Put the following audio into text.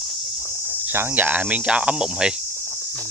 Sáng dạ miếng cháo ấm bụng thì.